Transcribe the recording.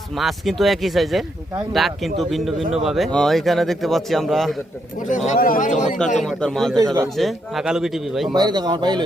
মাছ কিন্তু একই সাইজের, ডাক কিন্তু ভিন্ন ভিন্ন ভাবে। এখানে দেখতে পাচ্ছি আমরা খুব চমৎকার চমৎকার মাছ দেখা যাচ্ছে। হাকালুকি টিভি ভাই।